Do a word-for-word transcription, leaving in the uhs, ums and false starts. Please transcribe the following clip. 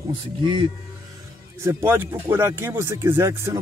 Conseguir. Você pode procurar quem você quiser, que você não